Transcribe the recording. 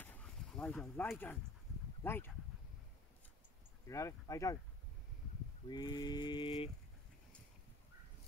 Lie down, lie down, lie down. You ready? Lie down. Wee.